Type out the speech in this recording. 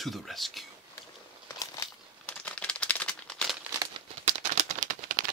To the rescue.